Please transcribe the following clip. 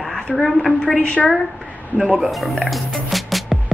Bathroom, I'm pretty sure. And then we'll go from there.